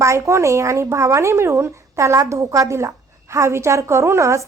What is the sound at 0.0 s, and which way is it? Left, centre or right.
A woman's voice, right.